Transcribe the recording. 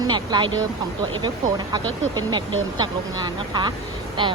แม็กลายเดิมของตัว FX4 นะคะ ก็คือเป็นแม็กเดิมจากโรงงานนะคะ แต่